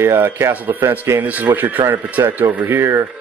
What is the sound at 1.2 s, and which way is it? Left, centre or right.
Speech, right.